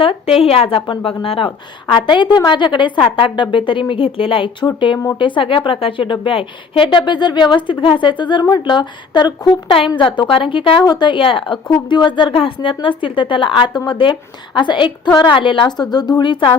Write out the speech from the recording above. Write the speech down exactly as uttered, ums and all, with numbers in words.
तेही आज आपण बघणार आहोत. आता इथे माझ्याकडे सात आठ डबे तरी मी घेतलेले आहे, छोटे मोठे सगळ्या प्रकारचे डबे आहे. हे डबे जर व्यवस्थित घासायचं जर म्हटलं तर खूप टाइम जातो, कारण की काय होतं, या खूप दिवस जर घासण्यात नसतील तर त्याला आतमध्ये असा एक थर आलेला असतो जो धुळीचा.